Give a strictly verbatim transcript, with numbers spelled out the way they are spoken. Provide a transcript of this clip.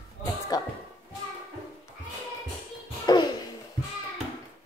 Let's go.